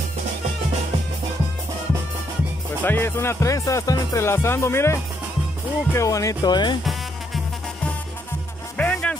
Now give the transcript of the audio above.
Pues ahí es una trenza, están entrelazando, mire. Qué bonito, ¿eh? Vengan.